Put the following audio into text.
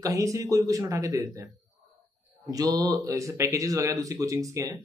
कहीं से भी कोई भी क्वेश्चन उठा के दे देते हैं। जो जैसे पैकेजेस वगैरह दूसरी कोचिंग्स के हैं।